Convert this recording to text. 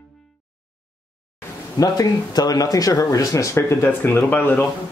Nothing, tell her nothing should hurt. We're just going to scrape the dead skin little by little.